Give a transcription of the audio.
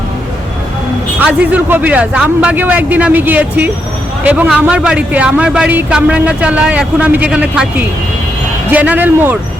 আজিজুল কবিরাজ, আমবাগেও একদিন আমি গিয়েছি। এবং আমার বাড়িতে, আমার বাড়ি কামরাঙ্গাচালায়, এখন আমি যেখানে থাকি জেনারেল মোড়।